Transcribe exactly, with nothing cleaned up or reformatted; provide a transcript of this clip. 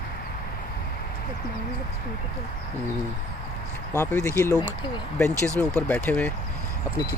That mound looks beautiful. हम्म, वहाँ पे भी देखिए लोग बैठे हुए हैं। बेंचेस में ऊपर बैठे हुए हैं अपनी।